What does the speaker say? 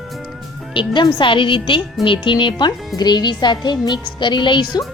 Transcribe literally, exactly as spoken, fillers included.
એકદમ સારી રીતે મેથીને પણ ગ્રેવી સાથે મિક્સ કરી લઈશું.